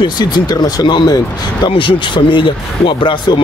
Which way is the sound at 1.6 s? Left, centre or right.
Left.